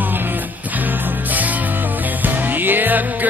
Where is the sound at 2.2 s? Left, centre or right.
Right.